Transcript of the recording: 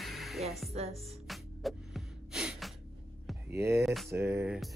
Yes, this. Yes, sir.